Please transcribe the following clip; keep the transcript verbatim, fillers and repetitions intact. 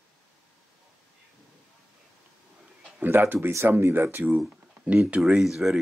And that will be something that you need to raise very.